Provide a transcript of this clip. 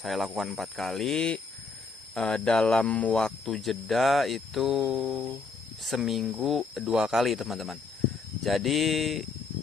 Saya lakukan 4 kali dalam waktu jeda itu seminggu 2 kali teman-teman. Jadi